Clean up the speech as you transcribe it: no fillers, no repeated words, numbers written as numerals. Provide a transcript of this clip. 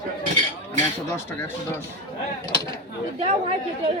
মানে 110 টাকা, 110। দাও ভাই, খেতে।